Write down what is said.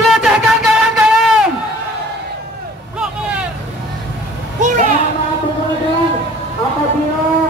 Lecehkan kawan-kawan. Mohon maaf kemudian apabila.